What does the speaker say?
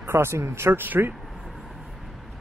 Crossing Church Street.